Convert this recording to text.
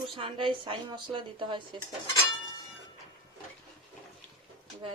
Sunrise শাহি মশলা দিতে হয় শেষে।